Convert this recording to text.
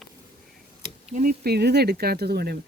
ഇങ്ങനെ ഈ പിഴുതെടുക്കാത്തത് കൊണ്ട്.